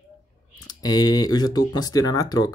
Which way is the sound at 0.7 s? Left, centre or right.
Centre.